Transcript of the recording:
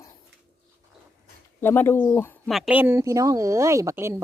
แล้วมาดูหมากเล่นพี่น้องเอ้ยหมากเล่น